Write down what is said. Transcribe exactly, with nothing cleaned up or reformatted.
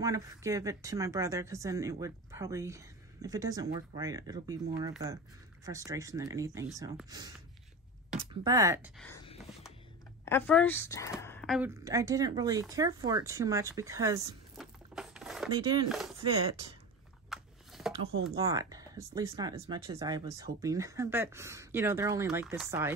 Want to give it to my brother because then it would probably, if it doesn't work right, it'll be more of a frustration than anything. So, but at first I would, I didn't really care for it too much because they didn't fit a whole lot, at least not as much as I was hoping. But you know, they're only like this size.